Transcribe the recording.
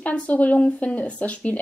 Ganz so gelungen finde, ist das Spiel.